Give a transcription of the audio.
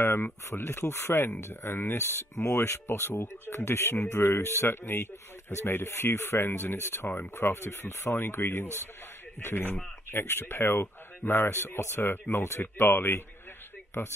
For little friend, and this Moorish bottle conditioned brew certainly has made a few friends in its time, crafted from fine ingredients including extra pale Maris Otter malted barley. But